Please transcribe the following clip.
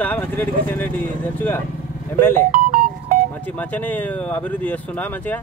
మంచిరెడ్డి కిషన్ రెడ్డి తెలుసుగా ఎమ్మెల్యే, మంచిగానే అభివృద్ధి చేస్తున్నా మంచిగా.